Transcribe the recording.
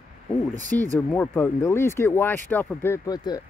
Ooh, the seeds are more potent. The leaves get washed up a bit, but the